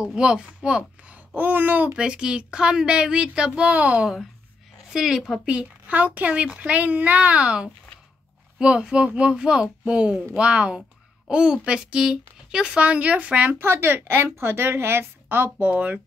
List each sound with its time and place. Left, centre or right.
0.0 s speech: centre
1.3 s speech: right
2.0 s a child's voice: centre
4.9 s speech: centre
5.5 s a child's voice: right
12.8 s a child's voice: right
13.6 s speech: right
14.3 s a woman's voice: right
15.6 s speech: right